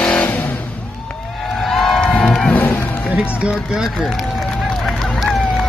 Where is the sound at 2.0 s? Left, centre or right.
Centre.